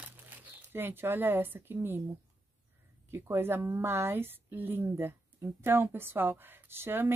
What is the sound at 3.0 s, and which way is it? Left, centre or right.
A woman's voice, right.